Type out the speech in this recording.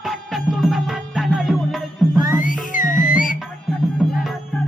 பட்ட துன்பம் அத்தனையும் நினைத்து பாருங்க.